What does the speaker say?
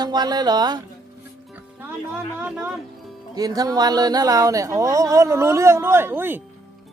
ทั้งวันเลยเหรอ นอนนอนนอนนอน กินทั้งวันเลยนะเราเนี่ย โอ้โอ้รู้เรื่องด้วย อุ้ย